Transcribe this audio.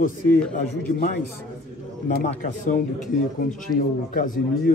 Você ajude mais na marcação do que quando tinha o Casemiro.